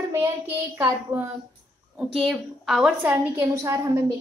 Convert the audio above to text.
Mayor के आवर्त सारणी के अनुसार हमें मिला।